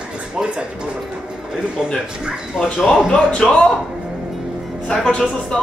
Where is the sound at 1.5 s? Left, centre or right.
Centre.